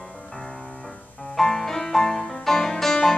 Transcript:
(no speech)